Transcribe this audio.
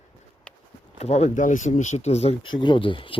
Kawałek dalej są jeszcze te przegrody.